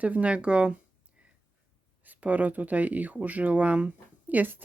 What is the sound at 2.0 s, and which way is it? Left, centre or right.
Speech, right.